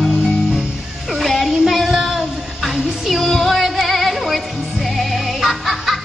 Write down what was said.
Freddie, my love, I miss you more than words can say.